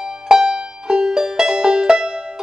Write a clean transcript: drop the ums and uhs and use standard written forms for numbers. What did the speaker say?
(no speech)